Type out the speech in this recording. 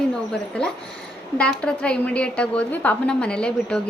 ನೋವು ಬರುತ್ತಲ್ಲ, ಡಾಕ್ಟ್ರ್ ಹತ್ರ ಇಮಿಡಿಯೇಟಾಗಿ ಹೋದ್ವಿ. ಪಾಪುನ ಮನೇಲೇ ಬಿಟ್ಟೋಗಿ.